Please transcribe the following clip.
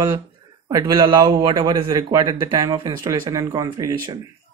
It will allow whatever is required at the time of installation and configuration.